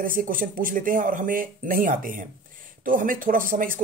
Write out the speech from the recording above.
से क्वेश्चन पूछ लेते हैं और हमें नहीं आते हैं, तो हमें थोड़ा सा समय इसको।